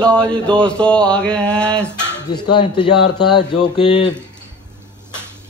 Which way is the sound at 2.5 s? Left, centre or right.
Centre.